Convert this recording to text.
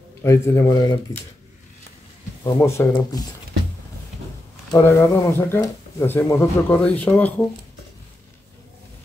Ahí tenemos la gran pita, famosa gran pita. Ahora agarramos acá, le hacemos otro corredizo abajo.